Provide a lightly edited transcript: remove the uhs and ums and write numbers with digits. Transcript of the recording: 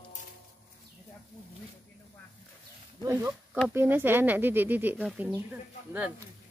Kopine sik enek didik-didik kopine.